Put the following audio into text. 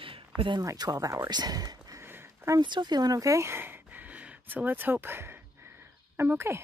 within like 12 hours. I'm still feeling okay, so let's hope I'm okay.